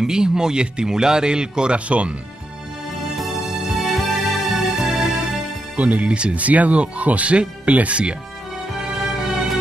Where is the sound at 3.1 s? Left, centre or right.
Centre.